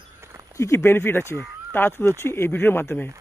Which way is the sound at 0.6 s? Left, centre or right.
Left.